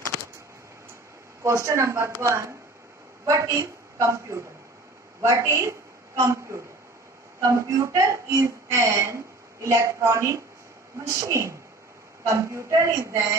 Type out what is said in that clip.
Question number 1. What is computer? What is computer? Computer is an electronic machine. Computer is an